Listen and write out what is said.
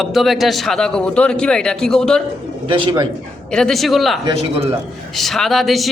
ধবধবে একটা সাদা কবুতর। কি ভাই, এটা কি কবুতর? দেশি ভাই। এটা দেশি গোল্লা? দেশি গোল্লা। সাদা দেশি।